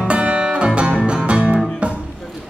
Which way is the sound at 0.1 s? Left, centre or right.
Right.